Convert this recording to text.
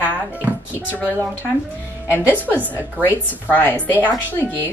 Have. It keeps a really long time. And this was a great surprise. They actually gave